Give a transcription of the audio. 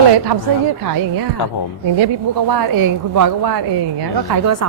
เลยทำเสื้อยืดขายอย่างเงี้ยค่ะ ครับผม อย่างเนี้ยพี่ปุ๊ก็วาดเอง คุณบอยก็วาดเองอย่างเงี้ยก็ขายตัว